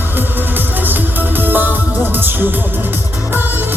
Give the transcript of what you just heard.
말아줘.